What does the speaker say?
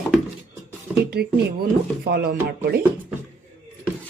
ಈ ಟ್ರಿಕ್ ನೀವು ಫಾಲೋ ಮಾಡ್ಕೊಳ್ಳಿ.